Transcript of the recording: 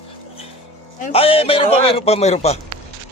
Ay, mayroon pa, mayroon pa, mayroon pa.